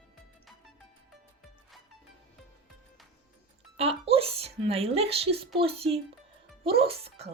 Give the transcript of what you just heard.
А ось найлегший спосіб розкласти.